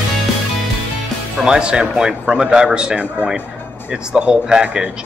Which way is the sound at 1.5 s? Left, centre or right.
Centre.